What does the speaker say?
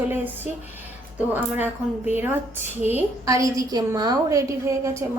চলে এসেছি। তো আমরা এখন বেরোচ্ছি, আর এদিকে মাও রেডি হয়ে গেছে।